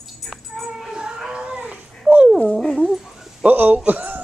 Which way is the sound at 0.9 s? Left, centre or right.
Centre.